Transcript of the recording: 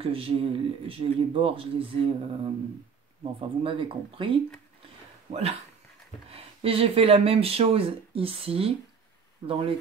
J'ai les bords, je les ai... Bon, enfin, vous m'avez compris. Voilà. Et j'ai fait la même chose ici, dans les